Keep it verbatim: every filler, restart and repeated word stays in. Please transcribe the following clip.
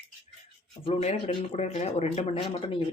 அவ்வளோ நேரம் விடணும்னு கூட இல்லை, ஒரு ரெண்டு மணி நேரம் மட்டும் நீங்கள்.